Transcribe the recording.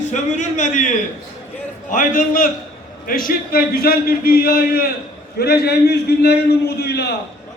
Sömürülmediği, aydınlık, eşit ve güzel bir dünyayı göreceğimiz günlerin umuduyla.